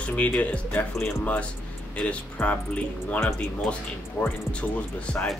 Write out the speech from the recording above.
Social media is definitely a must. It is probably one of the most important tools besides